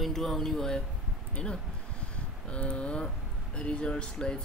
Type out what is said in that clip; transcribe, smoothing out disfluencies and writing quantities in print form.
2 आउने भयो, हैन। रिजल्ट्सलाई।